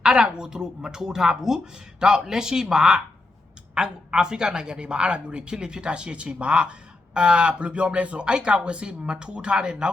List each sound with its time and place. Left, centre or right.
0.0 s speech: centre